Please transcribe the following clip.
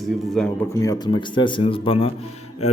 Yıldızname bakımı yaptırmak isterseniz bana.